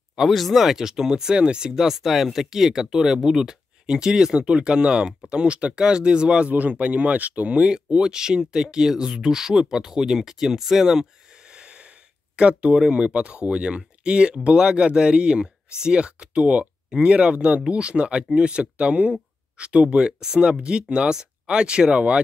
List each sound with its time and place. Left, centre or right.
0.3 s speech: centre; by 6.5 s right
6.5 s speech: right; by 11.1 s centre
11.3 s a sound: right
13.5 s speech: right